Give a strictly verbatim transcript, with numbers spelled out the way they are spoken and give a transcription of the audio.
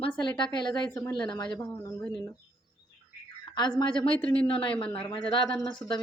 मसाले टाकायला जायचं म्हणलं ना माझ्या भावांनो बहिणींनो, आज माझ्या मैत्रिणींना नाही म्हणणार, माझ्या दादांना सुद्धा.